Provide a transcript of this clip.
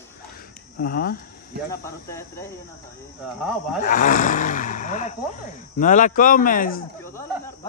Ajá. Y una para ustedes tres y una para mí. Ajá, vaya. No la comen. No la comes.